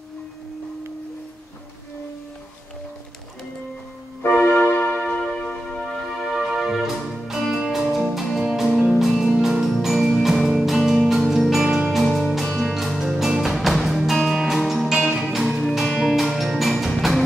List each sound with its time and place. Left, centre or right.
4.3 s music: left
5.4 s music: centre
5.8 s music: centre
12.0 s music: centre